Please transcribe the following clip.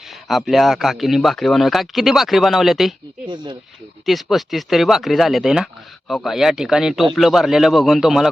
आपल्या काकीनी भाकरी बनवल्या. काकी, किती भाकरी बनवल्या ते? 30-35 तरी भाकरी झाल्या ते ना. हो का? या ठिकाणी टोपलं भरलेलं बघून तुम्हाला.